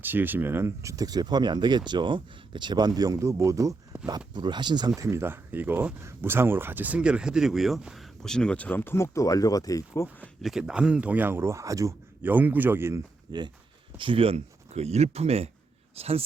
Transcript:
지으시면은 주택수에 포함이 안 되겠죠. 제반 비용도 모두 납부를 하신 상태입니다. 이거 무상으로 같이 승계를 해드리고요. 보시는 것처럼 토목도 완료가 돼 있고 이렇게 남동향으로 아주 영구적인 주변 그 일품의